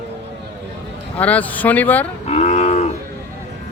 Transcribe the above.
আর আজ শনিবার।